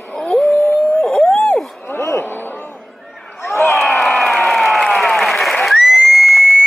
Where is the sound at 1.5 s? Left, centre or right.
Centre.